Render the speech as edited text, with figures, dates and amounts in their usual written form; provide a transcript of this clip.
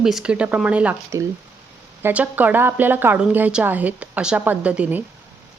बिस्किटाप्रमाणे लागतील. याच्या कडा आपल्याला काढून घ्यायच्या आहेत अशा पद्धतीने.